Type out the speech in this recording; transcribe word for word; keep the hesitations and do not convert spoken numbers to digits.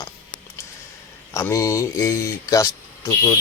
আমি এই কাজটুকু।